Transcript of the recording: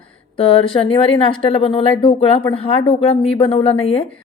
तर शनिवारी नाश्त्याला बनवला आहे ढोकळा, पण हा ढोकळा मी बनवला नाही आहे.